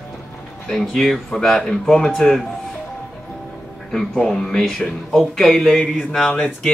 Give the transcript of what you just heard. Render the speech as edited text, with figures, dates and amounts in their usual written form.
Thank you for that informative information. Okay, ladies, now let's get